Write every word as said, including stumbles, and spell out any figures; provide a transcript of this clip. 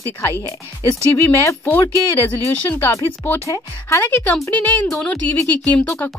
दिखाई है। इस टीवी में फोर के रेजोल्यूशन का भी सपोर्ट है। हालांकि कंपनी ने इन दोनों टीवी की कीमतों का।